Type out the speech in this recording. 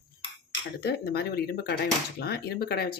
அடுத்து இந்த மாதிரி ஒரு இரும்பு கடாய் வச்சுக்கலாம். இரும்பு கடாய் வச்சு.